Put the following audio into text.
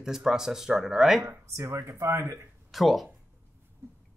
This process started, all right? See if I can find it. Cool.